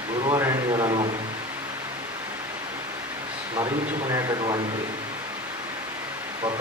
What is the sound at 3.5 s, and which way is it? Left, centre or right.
Speech, centre.